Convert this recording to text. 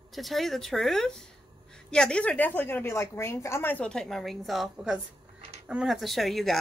To tell you the truth, yeah, these are definitely going to be like rings. I might as well take my rings off because I'm going to have to show you guys.